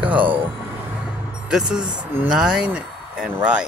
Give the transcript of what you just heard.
Go. This is 9 and Ryan.